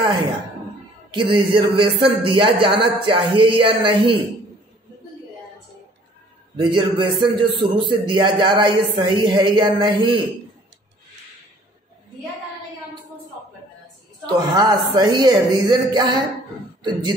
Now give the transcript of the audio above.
है यहाँ कि रिजर्वेशन दिया जाना चाहिए या नहीं? बिल्कुल दिया जाना चाहिए। रिजर्वेशन जो शुरू से दिया जा रहा है ये सही है या नहीं? दिया जाना, लेकिन अब उसको स्टॉप कर देना चाहिए। तो हाँ सही है। रीजन क्या है? तो।